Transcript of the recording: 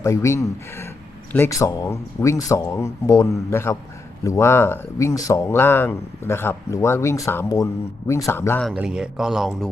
ไปวิ่ง เลข 2 วิ่ง 2 บนนะครับ หรือว่าวิ่ง 2 ล่างนะครับ หรือว่าวิ่ง 3 บนวิ่ง 3 ล่างอะไรเงี้ยก็ลองดู